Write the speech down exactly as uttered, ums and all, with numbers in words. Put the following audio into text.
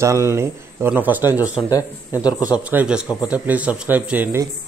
ఛానల్ని ఎవరన్నా first time చూస్తుంటే ఇంతవరకు సబ్స్క్రైబ్ చేసుకోకపోతే ప్లీజ్ సబ్స్క్రైబ్ చేయండి.